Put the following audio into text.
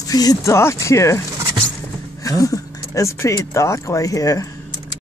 Pretty dark here. Huh? It's pretty dark right here.